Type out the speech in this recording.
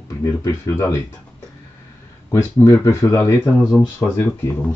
Primeiro perfil da letra. Com esse primeiro perfil da letra, nós vamos fazer o quê? Vamos